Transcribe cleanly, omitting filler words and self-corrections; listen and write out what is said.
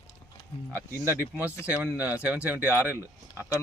ఆ కింద డిప్ మస్తు 770 RL అక్కడ.